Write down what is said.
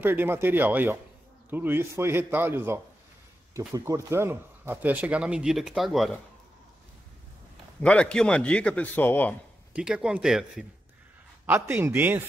Perder material. Aí, ó. Tudo isso foi retalhos, ó, que eu fui cortando até chegar na medida que tá agora. Agora aqui uma dica, pessoal, ó. O que que acontece? A tendência